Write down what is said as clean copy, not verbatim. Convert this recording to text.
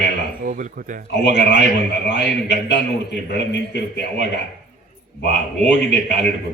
ಎಲ್ಲ. वो बिल्कुल है। ಅವಾಗ ರಾಯ್ ಬಂದ, ರಾಯನ ಗಡ್ಡ ನೋಡ್ತೀವಿ, ಬೆಳೆದ್ ನಿಂತಿರುತ್ತೆ. ಅವಾಗ ಬಾ ಹೋಗಿದೆ ಕಾಲಿಡ್ಕೊ.